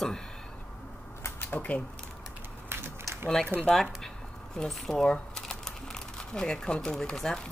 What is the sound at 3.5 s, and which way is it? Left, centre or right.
Speech, right.